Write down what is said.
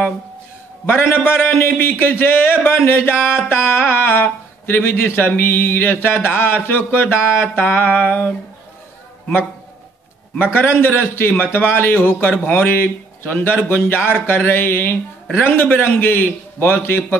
बरन बरन बिक से बन जाता, त्रिविध समीर सदा सुखदाता। मकरंद रस से मतवाले होकर भौरे सुंदर गुंजार कर रहे हैं। रंग बिरंगे बहुत से।